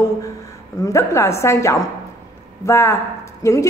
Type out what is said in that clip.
Rất là sang trọng. Và những chiếc